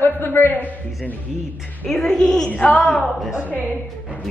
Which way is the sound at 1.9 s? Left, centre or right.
Centre.